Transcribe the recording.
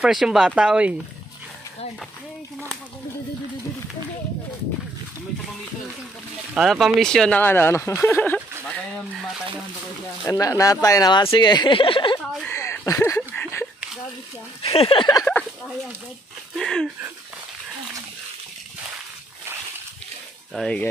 Fresh yung bata, oy. Ano pang mission ng ano? Natay naman, sige. Grabe siya. Ay, agad. Ay,